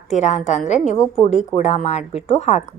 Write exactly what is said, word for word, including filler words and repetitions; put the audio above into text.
ಹಾಕ್ತೀರಾ ಅಂತಂದರೆ ನೀವು ಪುಡಿ ಕೂಡ ಮಾಡಿಬಿಟ್ಟು ಹಾಕ್ಬೋದು.